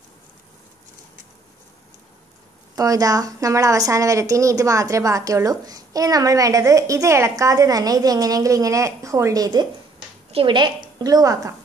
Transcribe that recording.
അപ്പോൾ ഇതാ നമ്മൾ അവസാനം വരത്തി. ഇനി ഇത് മാത്രമേ ബാക്കിയുള്ളൂ. ഇനി നമ്മൾ വേണ്ടത് ഇത് ഇളക്കാതെ തന്നെ ഇത് എങ്ങനെയെങ്കിലും ഇങ്ങനെ ഹോൾഡ് ചെയ്ത് ഇവിടെ ഗ്ലൂ ആക്കാം.